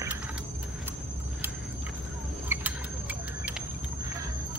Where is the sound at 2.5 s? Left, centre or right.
Centre.